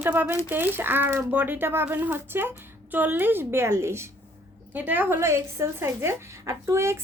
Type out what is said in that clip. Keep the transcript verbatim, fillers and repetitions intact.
পাবেন তেইশ আর বডিটা পাবেন হচ্ছে চল্লিশ বিয়াল্লিশ। এটা হলো এক্সেল সাইজের আর টু এক্স।